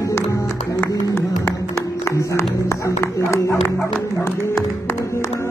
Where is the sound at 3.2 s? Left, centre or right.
Left.